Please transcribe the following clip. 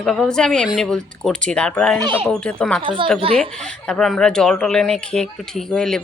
পাপা বলছে আমি এমনি করছি। তারপর আরিয়ান পাপা উঠে তো মাথা টাথা ঘুরিয়ে তারপর আমরা জল টল এনে খেয়ে একটু ঠিক হয়ে।